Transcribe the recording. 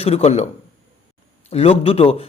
শুরু করলো। লোক দুটো।